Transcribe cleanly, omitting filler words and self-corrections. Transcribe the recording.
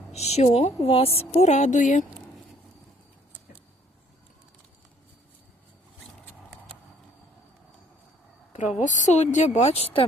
Що вас порадує? Правосуддя, бачите?